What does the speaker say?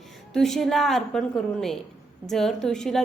तुळशीला अर्पण करू नये. जर तुळशीला.